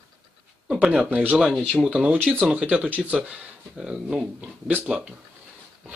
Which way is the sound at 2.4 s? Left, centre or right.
Right.